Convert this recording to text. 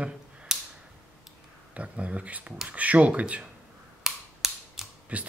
Так, на легкий спуск. Щелкать.